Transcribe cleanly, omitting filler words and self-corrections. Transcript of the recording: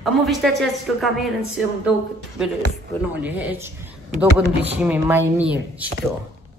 A mu vishta që qëto kamerën si më do këtë bëlës, për noli heq, më do këtë ndriçimi ma i mirë qëto.